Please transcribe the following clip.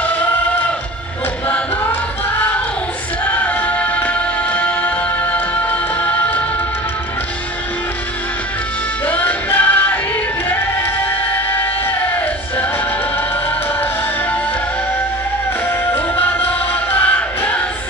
Uma nova unção. Canta, igreja, uma nova canção.